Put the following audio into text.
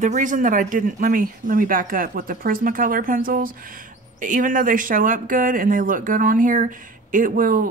The reason that I didn't, let me back up with the Prismacolor pencils. Even though they show up good and they look good on here, it will